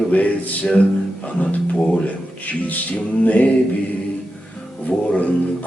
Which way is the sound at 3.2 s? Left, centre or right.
Left.